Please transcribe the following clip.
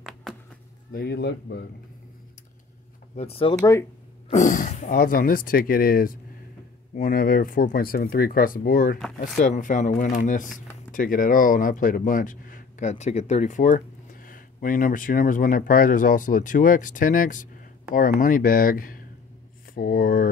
Lady Luckbug. Let's celebrate. Odds on this ticket is 1 of every 4.73 across the board. I still haven't found a win on this ticket at all, and I played a bunch. Got ticket 34. Winning numbers, 2 numbers, win that prize. There's also a 2x, 10x, or a money bag for